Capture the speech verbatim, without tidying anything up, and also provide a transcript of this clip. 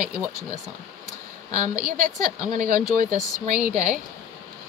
You're watching this on. Um, but yeah, that's it. I'm gonna go enjoy this rainy day.